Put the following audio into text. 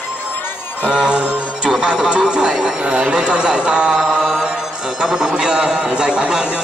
Chủ ban tổ chức giải lên trao giải cho các vận động viên giải cá nhân.